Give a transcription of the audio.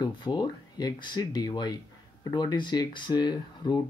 To 4 x dy. But what is x? Root.